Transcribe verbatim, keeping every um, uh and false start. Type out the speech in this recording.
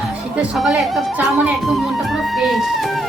শীতের সকালে এক কাপ চা মানে একদম মনটা পুরো ফ্রেশ।